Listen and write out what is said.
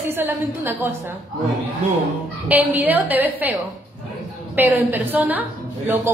Decir solamente una cosa. No, no. En video te ves feo, pero en persona lo